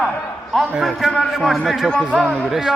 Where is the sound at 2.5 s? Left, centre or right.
Centre.